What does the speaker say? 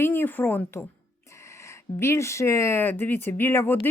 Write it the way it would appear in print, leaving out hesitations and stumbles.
Лінії фронту. Більше, дивіться, біля води.